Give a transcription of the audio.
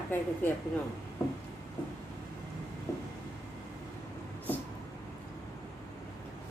ไก่กระเสียบพี่น้อง